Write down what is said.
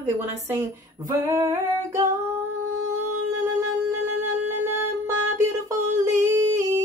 When I sing Virgo, la, la, la, la, la, la, la, my beautiful.